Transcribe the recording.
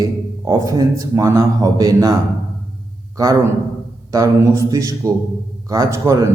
Offence মানা হবে না, কারণ তার মস্তিষ্ক কাজ করে না।